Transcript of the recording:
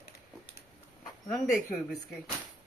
रंग देखियो इसके।